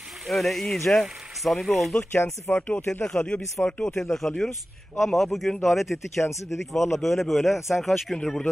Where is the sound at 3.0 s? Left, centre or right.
Centre.